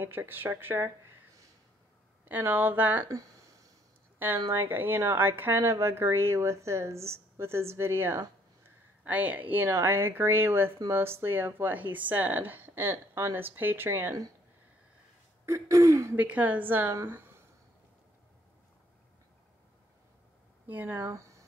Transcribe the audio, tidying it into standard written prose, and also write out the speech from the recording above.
Matrix structure and all of that. And like, you know, I kind of agree with his video. I agree with mostly of what he said on his Patreon because, you know,